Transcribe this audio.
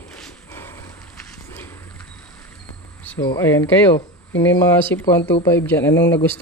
So ayan kayo, yung may mga ZIP 125 dyan, anong nagustuhan?